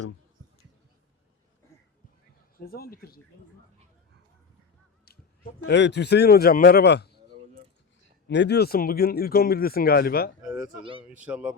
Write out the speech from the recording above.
Ne zaman bitirecek ya? Evet Hüseyin hocam merhaba. Ne diyorsun bugün ilk 11'desin galiba. Evet hocam, inşallah.